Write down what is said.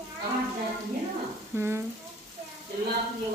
आवाज जाती है ना। चिल्लाती है।